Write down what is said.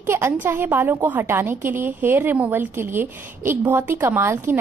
के अनचाहे बालों को हटाने के लिए, हेयर रिमूवल के लिए एक बहुत ही कमाल की।